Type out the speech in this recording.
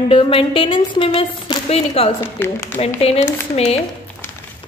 Maintenance में मैं रुपये निकाल सकती हूँ। मेंटेनेंस में।